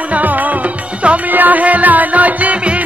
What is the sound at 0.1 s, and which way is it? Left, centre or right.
Music, right.